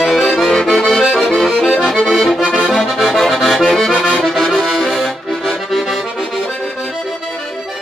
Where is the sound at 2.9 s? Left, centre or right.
Centre.